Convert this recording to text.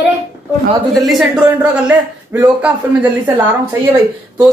हाँ तो जल्दी से इंट्रो कर ले व्लॉग का, फिर मैं जल्दी से ला रहा हूँ। सही है भाई। तो।